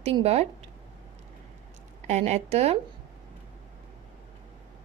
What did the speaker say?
Nothing but an atom.